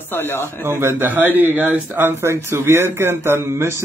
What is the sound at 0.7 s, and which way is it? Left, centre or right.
Speech, right.